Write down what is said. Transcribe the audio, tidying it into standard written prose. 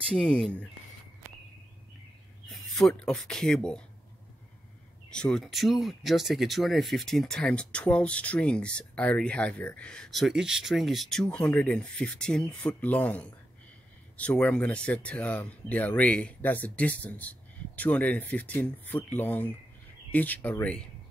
Foot of cable. So just take it, 215 times 12 strings I already have here. So each string is 215 foot long. So where I'm going to set the array, that's the distance, 215 foot long each array.